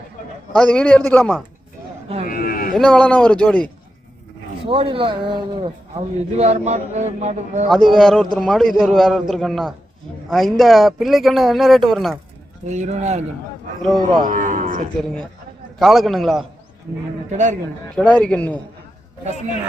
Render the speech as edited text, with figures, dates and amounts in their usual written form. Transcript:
அது வீடு எடுத்துக்கலாமா? என்ன விலைண்ணா ஒரு ஜோடி? சோடி இல்லை, அவங்க இது வேறு மாடு, வேறு மாடு. அது வேற ஒருத்தர் மாடு, இது ஒரு வேற ஒருத்தர் கண்ணா. இந்த பிள்ளை கண்ணு என்ன ரேட்டு வருண்ணா? இது 20,000. 20 ரூபா. சரி சரிங்க. காளைக்கண்ணுங்களா? கிடாரி கண்ணு. கிடாரி கண்ணு.